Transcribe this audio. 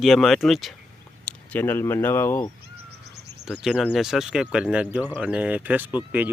વિડીયોમાં એટલું જ. ચેનલમાં નવા હોવ તો ચેનલને સબસ્ક્રાઈબ કરી નાખજો અને ફેસબુક પેજ.